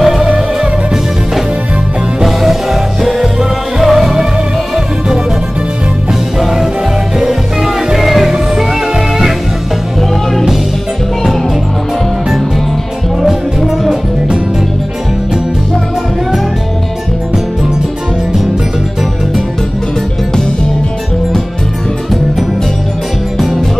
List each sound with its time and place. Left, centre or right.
0.0 s music: centre
2.2 s music: centre
6.4 s music: centre
13.7 s music: centre